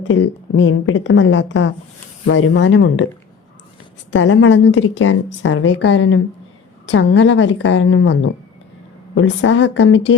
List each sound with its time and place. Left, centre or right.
0.0 s a woman's voice: left
4.1 s a woman's voice: left